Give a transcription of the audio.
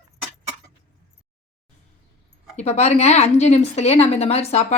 இப்போ பாருங்கள், 5 நிமிஷத்துலேயே நம்ம இந்த மாதிரி சாப்பாடு.